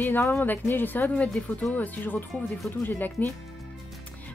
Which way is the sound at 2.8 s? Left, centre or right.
Left.